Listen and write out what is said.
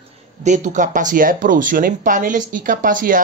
De tu capacidad de producción en paneles y capacidad.